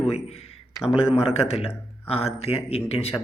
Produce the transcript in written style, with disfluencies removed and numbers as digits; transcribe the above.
പോയി. നമ്മളിത് മറക്കത്തില്ല. ആദ്യ ഇന്ത്യൻ.